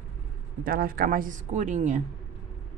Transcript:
Então, ela vai ficar mais escurinha.